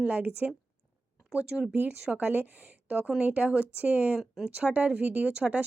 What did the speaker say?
লাগছে, প্রচুর ভিড় সকালে। তখন এটা হচ্ছে 6টার ভিডিও, 6টার।